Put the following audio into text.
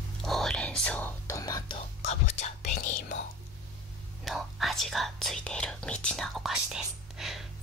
ほうれん草、トマト、かぼちゃ、紅芋の味がついている未知なお菓子です。